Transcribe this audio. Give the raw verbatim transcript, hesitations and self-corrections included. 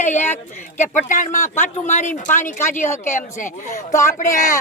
એક કે પટાણમાં પાટું મારીને પાણી કાઢી શકે એમ છે, તો આપણે.